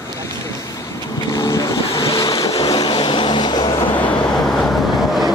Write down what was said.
(no speech)